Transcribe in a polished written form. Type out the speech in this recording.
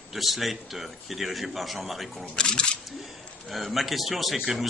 De Slate, qui est dirigé par Jean-Marie Colombani. Ma question, c'est que nous